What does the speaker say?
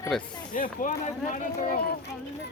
Cress.